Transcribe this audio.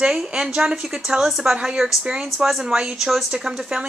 And John, if you could tell us about how your experience was and why you chose to come to Family.